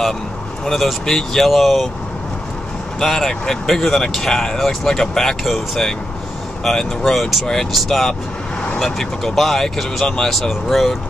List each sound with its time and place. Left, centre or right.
0.7 s speech: centre
3.0 s speech: centre
7.2 s speech: centre
10.0 s speech: centre
10.5 s speech: centre